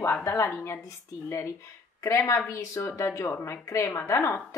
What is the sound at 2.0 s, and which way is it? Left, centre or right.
A woman's voice, left.